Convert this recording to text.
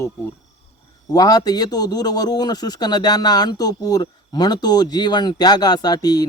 पूर. वाहत येतो दूरवरून, शुष्क नद्यांना आणतो पूर. म्हणतो जीवन त्यागासाठी.